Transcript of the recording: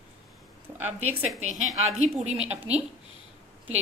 तो आप देख सकते हैं आधी पूड़ी मैं अपनी प्लेट।